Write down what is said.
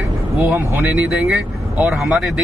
वो हम होने नहीं देंगे। और हमारे।